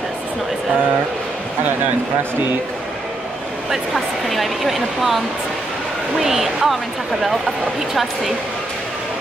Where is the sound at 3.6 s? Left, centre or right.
Centre.